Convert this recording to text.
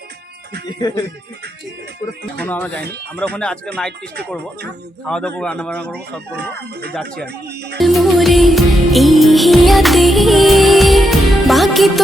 এখনো আমরা যাইনি। আমরা ওখানে আজকে নাইট স্টে করবো, খাওয়া দাওয়া করবো, রান্না বান্না করবো, সব করবো, এই যাচ্ছি আর কি। মোরে এই হিয়াতে বাকি।